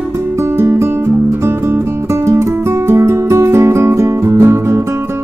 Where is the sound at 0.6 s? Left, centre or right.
Right.